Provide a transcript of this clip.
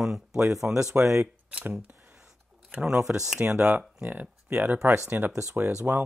Lay the phone this way. I don't know if it'll stand up. Yeah, it'll probably stand up this way as well.